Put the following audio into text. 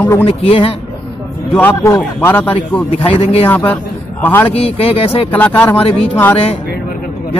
हम लोगों ने किए हैं जो आपको 12 तारीख को दिखाई देंगे। यहाँ पर पहाड़ की कई ऐसे कलाकार हमारे बीच में आ रहे हैं।